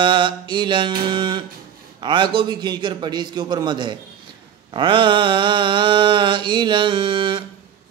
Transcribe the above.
आ को भी खींचकर पढ़िए, इसके ऊपर मद है। आइलन।